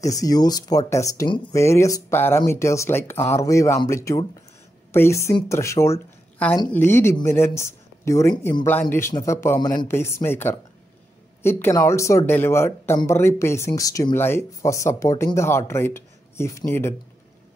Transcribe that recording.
Is used for testing various parameters like R wave amplitude, pacing threshold, and lead impedance during implantation of a permanent pacemaker. It can also deliver temporary pacing stimuli for supporting the heart rate if needed.